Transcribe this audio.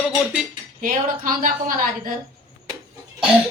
बघ वरती. हे एवढं खाऊन दाखव मला आधी धर.